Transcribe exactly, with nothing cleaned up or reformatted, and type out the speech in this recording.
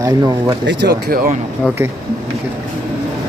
I know what is I took owner. Okay. Thank you.